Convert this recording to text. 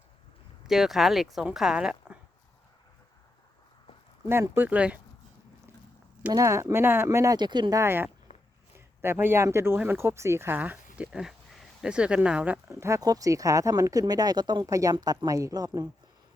เจอขาเหล็กสองขาแล้ว แน่นปึ๊กเลย ไม่น่าจะขึ้นได้อะ แต่พยายามจะดูให้มันครบสี่ขา ได้เสื้อกันหนาวแล้ว ถ้าครบสี่ขาถ้ามันขึ้นไม่ได้ก็ต้องพยายามตัดใหม่อีกรอบหนึ่ง